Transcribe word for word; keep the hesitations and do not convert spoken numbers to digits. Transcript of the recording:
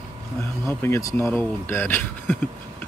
I'm hoping it's not all dead.